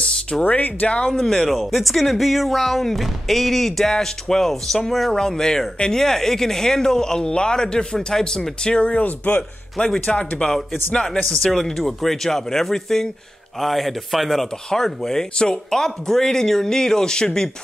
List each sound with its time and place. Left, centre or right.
0.3 s speech: left
0.8 s speech: left
1.1 s speech: centre
1.5 s speech: centre
5.1 s speech: centre
9.0 s speech: left
10.0 s speech: left
11.7 s speech: centre
14.7 s speech: centre